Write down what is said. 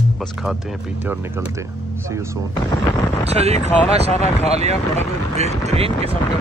बस खाते हैं, पीते हैं और निकलते हैं। See you soon. अच्छा जी, खाना शाना खा लिया, बड़ा बेहतरीन किस्म का।